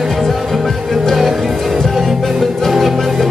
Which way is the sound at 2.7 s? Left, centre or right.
Centre.